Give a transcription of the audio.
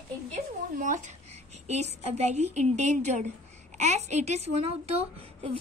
Indian moon moth is a very endangered as it is one of the